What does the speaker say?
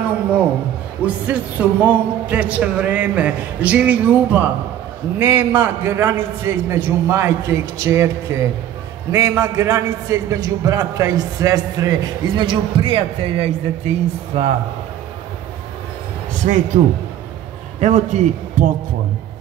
Mom, u srcu mom teče vreme, živi ljubav, nema granice između majke i kćerke, nema granice između brata i sestre, između prijatelja iz detinjstva. Sve je tu. Evo ti poklon.